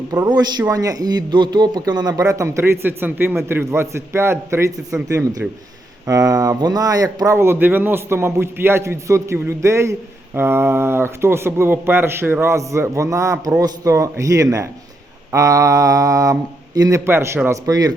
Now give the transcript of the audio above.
Пророщування і до того, поки вона набере там 30 см, 25-30 см. Вона, як правило, 90, мабуть, 5% людей, хто особливо перший раз, вона просто гине. І не перший раз, повірте.